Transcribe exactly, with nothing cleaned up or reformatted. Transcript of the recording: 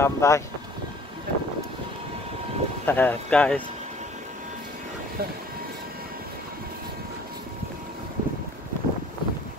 Bye. Uh, guys.